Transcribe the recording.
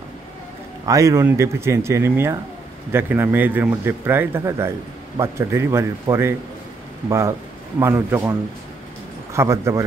Iron deficiency anaemia, যা কিনা মেয়েদের মধ্যে প্রায় দেখা যায় বাচ্চা ডেলিভারির পরে বা মানুষ যখন খাবার দাবার।